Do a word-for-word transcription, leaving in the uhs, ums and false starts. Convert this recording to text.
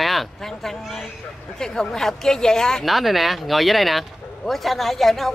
Ha. Thằng thằng thằng Hùng hợp kia về ha. Nó đây nè, ngồi dưới đây nè. Ủa sao nãy giờ nó không?